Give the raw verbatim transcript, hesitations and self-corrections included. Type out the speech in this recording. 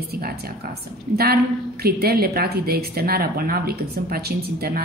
Investigație acasă. Dar criteriile practic de externare a bolnavului când sunt pacienți internați.